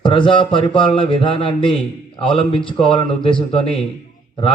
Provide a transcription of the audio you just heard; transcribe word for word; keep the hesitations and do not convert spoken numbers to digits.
ప్రజా పరిపాలన విధానాన్ని అవలంబించుకోవాలన్న ఉద్దేశంతో.